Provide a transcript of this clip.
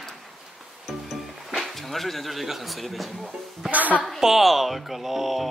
整个事情就是一个很随意的经过。出 bug 了。